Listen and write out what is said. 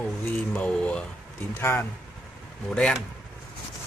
Màu ghi màu tím than, màu đen.